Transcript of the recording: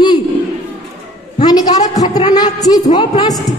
हानिकारक खतरनाक चीज हो प्लास्टिक।